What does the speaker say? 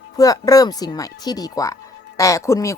เพื่อเริ่มสิ่งใหม่ที่ดีกว่า แต่คุณมี